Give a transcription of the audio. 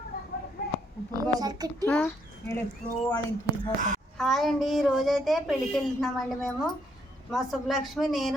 ఇప్పుడు కాదు. నేను ఎప్పుడో వాళ్ళ ఇంటికి వెళ్ళిపోతాను. హాయ్ అండి, ఈ రోజైతే పెళ్ళికి వెళ్తున్నామండి మేము. మా సుబ్బలక్ష్మి నేను.